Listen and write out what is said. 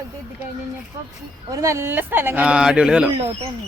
എത്തിക്കഴിഞ്ഞപ്പോ ഒരു നല്ല സ്ഥലം. അടിപൊളി സ്ഥലം.